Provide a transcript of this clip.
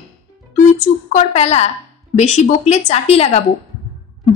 তুই চুপ কর পেলা, বেশি বকলে চাটি লাগাবো।